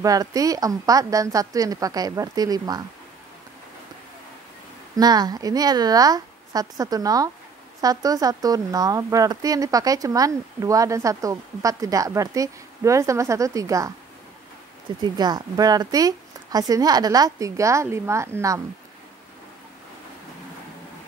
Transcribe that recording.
Berarti 4 dan 1 yang dipakai, berarti 5. Nah, ini adalah 110, 110, berarti yang dipakai cuma 2 dan 1, 4 tidak, berarti 2 ditambah 1, 3. 3. Berarti hasilnya adalah 3, 5, 6.